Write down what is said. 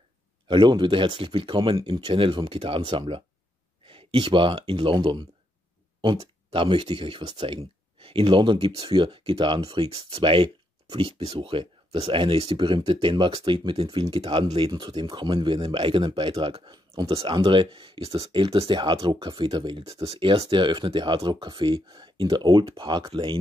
Hallo und wieder herzlich willkommen im Channel vom Gitarrensammler. Ich war in London und da möchte ich euch was zeigen. In London gibt's für Gitarrenfreaks zwei Pflichtbesuche. Das eine ist die berühmte Denmark Street mit den vielen Gitarrenläden, zu dem kommen wir in einem eigenen Beitrag. Und das andere ist das älteste Hardrock-Café der Welt, das erste eröffnete Hardrock-Café in der Old Park Lane.